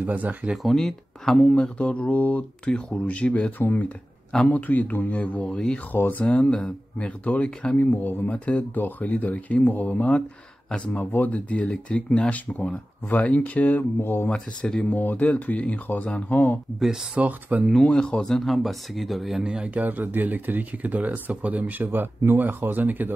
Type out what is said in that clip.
و ذخیره کنید، همون مقدار رو توی خروجی بهتون می‌ده. اما توی دنیای واقعی خازن مقدار کمی مقاومت داخلی داره که این مقاومت از مواد دی‌الکتریک نشت می‌کنه و اینکه مقاومت سری معادل توی این خازن ها به ساخت و نوع خازن هم بستگی داره. یعنی اگر دی‌الکتریکی که داره استفاده می‌شه و نوع خازنی که داره.